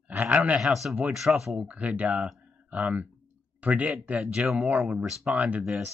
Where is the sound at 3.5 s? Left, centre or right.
Right.